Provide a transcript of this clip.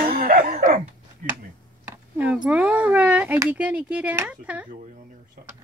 Excuse me. Aurora, are you going to get up, huh? Sister Joy on there or something?